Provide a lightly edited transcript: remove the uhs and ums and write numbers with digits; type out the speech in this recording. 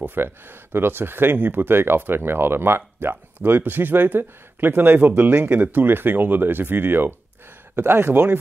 Forfait, doordat ze geen hypotheekaftrek meer hadden. Maar ja, wil je het precies weten? Klik dan even op de link in de toelichting onder deze video. Het eigen.